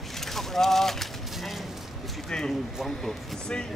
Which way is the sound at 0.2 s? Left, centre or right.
Centre.